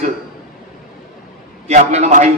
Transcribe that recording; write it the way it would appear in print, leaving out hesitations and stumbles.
की आपल्याला महायुती.